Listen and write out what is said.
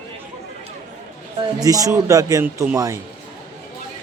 যিশু ডাকেন তোমায়।